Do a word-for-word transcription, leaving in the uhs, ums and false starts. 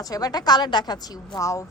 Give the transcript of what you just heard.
আচ্ছা, এবার একটা কালার দেখাচ্ছি। ওয়াও।